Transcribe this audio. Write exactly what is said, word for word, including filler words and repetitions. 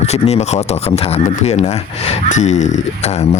คลิปนี้มาขอตอบคำถามเพื่อนๆนะ ที่อ่ามา